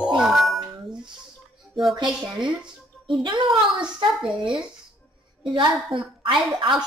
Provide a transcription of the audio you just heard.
Things, locations. If you don't know where all this stuff is, because I'll